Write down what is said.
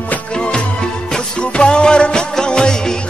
مه کوئ، اوس خو باور نه کوئ.